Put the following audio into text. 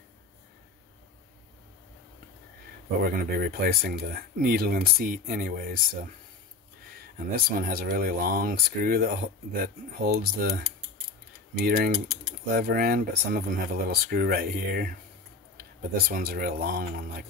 But we're going to be replacing the needle and seat anyways, so. And this one has a really long screw that holds the metering lever in, but some of them have a little screw right here. But this one's a real long one like